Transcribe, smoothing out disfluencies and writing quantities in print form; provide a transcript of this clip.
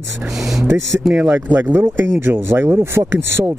They sitting there like little angels, like little fucking soldiers.